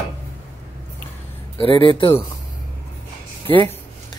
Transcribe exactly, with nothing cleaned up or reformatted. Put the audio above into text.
Radiator. Okey.